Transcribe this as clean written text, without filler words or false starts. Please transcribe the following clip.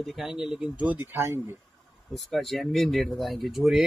दिखाएंगे, लेकिन जो दिखाएंगे उसका जेन्युइन रेट बताएंगे। जो रेट।